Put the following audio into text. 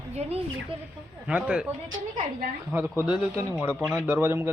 જો નહીં લીધેલું તો. હા, ખોદે તો નહીં કાઢી જાણે. હા, તો ખોદેલું તો નહીં મળે, પણ દરવાજા મૂકે.